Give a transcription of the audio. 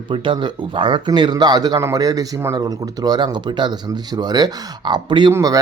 போயிட்டு அந்த வழக்குன்னு இருந்தால் அதுக்கான மரியாதை சீமான் அவர்கள் கொடுத்துருவாரு. அங்கே போயிட்டு அதை சந்திச்சிருவார். அப்படியும்.